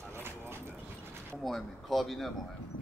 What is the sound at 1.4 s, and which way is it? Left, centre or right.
Speech, centre.